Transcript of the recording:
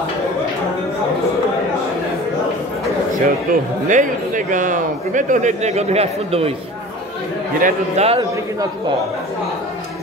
Seu torneio do Negão, primeiro torneio do Negão do Riacho 2. Direto das Equinox Bar.